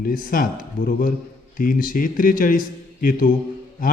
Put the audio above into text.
7 बरोबर 343 येतो.